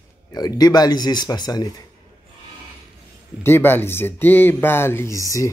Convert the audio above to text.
Debalize espas la nèt. Debalize, debalize.